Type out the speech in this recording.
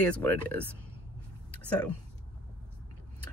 Is what it is. So.